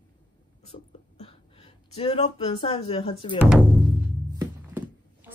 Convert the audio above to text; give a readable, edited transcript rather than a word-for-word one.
16分38秒。